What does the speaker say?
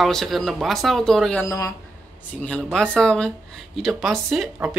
අවශ්‍ය කරන භාෂාව තෝරගන්නවා, සිංහල භාෂාව. ඊට පස්සේ අපේ